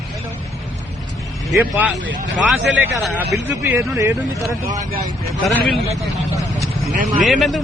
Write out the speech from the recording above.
ఏ कहाँ से लेकर आया? బిల్ చూపి. ఏడుంది కరెంట్ బిల్? మేమెందుకు?